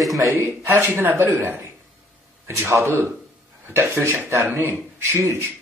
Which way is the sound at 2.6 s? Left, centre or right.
Right.